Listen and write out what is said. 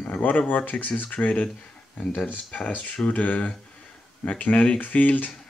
A water vortex is created, and that is passed through the magnetic field.